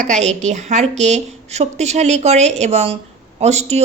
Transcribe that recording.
থাকায় এটি হাড়কে শক্তিশালী করে এবং।